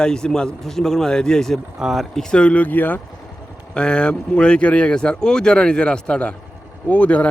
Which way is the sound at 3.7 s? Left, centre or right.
Centre.